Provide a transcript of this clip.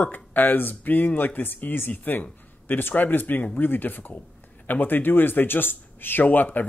As being like this easy thing. They describe it as being really difficult. And what they do is they just show up every